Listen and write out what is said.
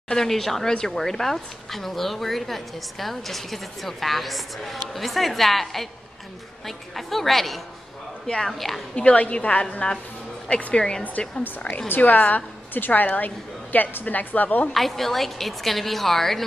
Are there any genres you're worried about? I'm a little worried about disco just because it's so fast. But besides that, I feel ready. Yeah. Yeah. You feel like you've had enough experience to, I'm sorry, to try to like get to the next level? I feel like it's going to be hard.